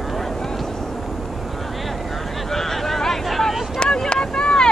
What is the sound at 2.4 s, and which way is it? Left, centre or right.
Vehicle, centre.